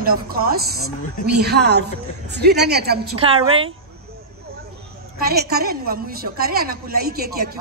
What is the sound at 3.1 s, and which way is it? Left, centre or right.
Speech, centre.